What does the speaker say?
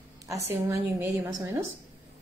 Hace un año y medio más o menos.